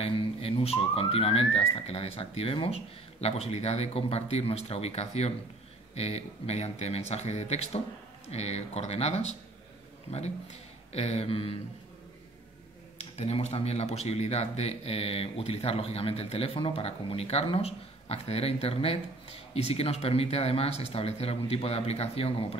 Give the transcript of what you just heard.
En uso continuamente hasta que la desactivemos, la posibilidad de compartir nuestra ubicación mediante mensaje de texto, coordenadas, ¿vale? Tenemos también la posibilidad de utilizar lógicamente el teléfono para comunicarnos, acceder a internet y sí que nos permite además establecer algún tipo de aplicación como por